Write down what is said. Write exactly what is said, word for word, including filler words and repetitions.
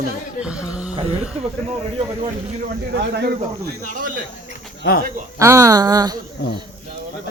എടുത്തു വെക്കുന്ന റേഡിയോ പരിപാടി ഇങ്ങനെ വണ്ടിയുടെ ആ ആ. ആ.